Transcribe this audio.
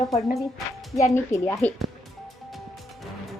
फडणवीस यांनी केली आहे.